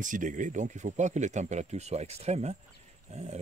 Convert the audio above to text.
6 degrés, donc il ne faut pas que les températures soient extrêmes, hein.